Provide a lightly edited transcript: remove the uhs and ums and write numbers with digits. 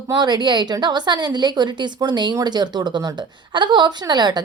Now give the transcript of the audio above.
ഉപ്പുമാവ് ready ആയിട്ടുണ്ട്. അവസാനം ഞാൻ ഇതിലേക്ക് 1 ടീസ്പൂൺ നെയ്യും കൂടെ ചേർത്ത് കൊടുക്കുന്നുണ്ട്. അതൊക്കെ ഓപ്ഷണല്ല കേട്ടോ.